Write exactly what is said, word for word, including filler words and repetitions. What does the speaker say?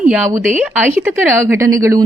ಯಾವುದೇ ಅಹಿತಕರ ಘಟನೆಗಳು.